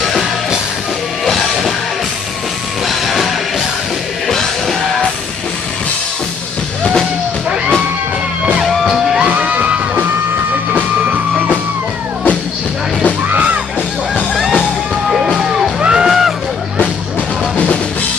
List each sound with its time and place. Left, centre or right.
0.0 s music: centre
2.9 s music: centre
6.8 s music: centre
8.6 s music: centre
9.3 s music: right
10.7 s music: right
14.6 s music: centre
15.8 s music: right
16.1 s a sound: centre